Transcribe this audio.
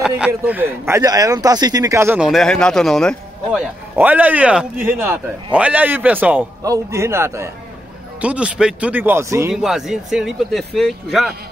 Seringueira também. Aí, ela não tá assistindo em casa não, né? A Renata não, né? Olha. Olha aí, ó. O de Renata. Olha aí, pessoal. Olha o de Renata, é. Tudo os peitos, tudo igualzinho. Tudo igualzinho, sem limpa defeito. Já.